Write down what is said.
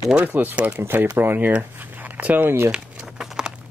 Worthless fucking paper on here. I'm telling you.